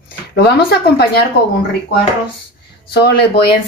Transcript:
Lo vamos a acompañar con un rico arroz. Solo les voy a